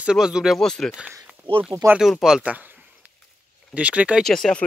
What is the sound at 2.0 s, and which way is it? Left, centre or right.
Speech, centre.